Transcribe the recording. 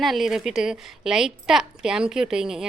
எண்ணெய் அள்ளி ரொப்பிட்டு லைட்டாக இப்படி அமுக்கி விட்டு வைங்க.